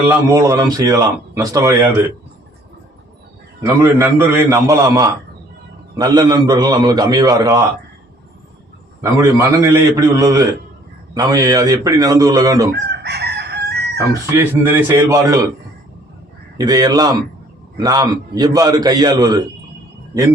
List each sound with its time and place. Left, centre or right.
0.3 s speech: centre
3.8 s speech: centre
9.4 s speech: centre
12.7 s chicken: right
14.3 s speech: centre
16.6 s speech: centre